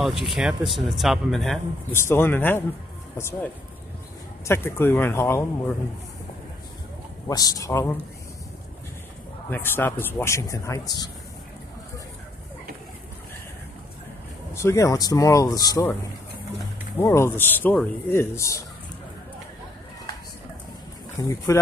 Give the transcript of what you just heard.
Campus in the top of Manhattan. We're still in Manhattan. That's right. Technically, we're in Harlem. We're in West Harlem. Next stop is Washington Heights. So again, what's the moral of the story? Moral of the story is, can you put